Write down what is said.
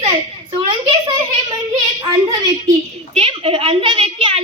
Sir, Solanke sir हे म्हणजे एक अंध व्यक्ती. ते अंध व्यक्ती.